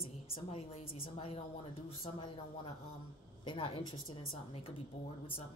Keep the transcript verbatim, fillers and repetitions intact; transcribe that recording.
Somebody lazy. Somebody don't wanna do, somebody don't wanna, um, they're not interested in something. They could be bored with something.